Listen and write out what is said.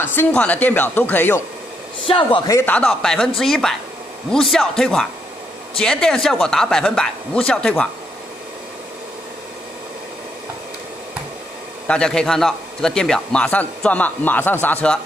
新款的电表都可以用，效果可以达到100%，无效退款，节电效果达100%，无效退款。大家可以看到，这个电表马上转慢，马上刹车。